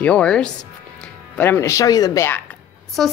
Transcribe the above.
Yours. But I'm going to show you the back. So